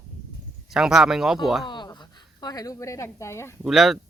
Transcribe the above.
ช่างภาพไม่ง้อผัว พ่อถ่ายรูปไม่ได้ดังใจอะ ดูแล้ว